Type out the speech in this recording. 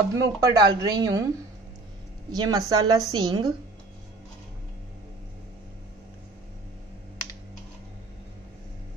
अब मैं ऊपर डाल रही हूँ ये मसाला सींग।